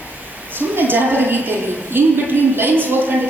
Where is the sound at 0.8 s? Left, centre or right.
Right.